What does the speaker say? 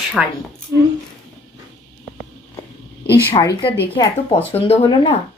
শাড়ি। এই শাড়িটা দেখে এত পছন্দ হলো না।